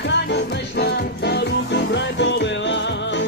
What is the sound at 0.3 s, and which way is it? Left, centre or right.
Music, left.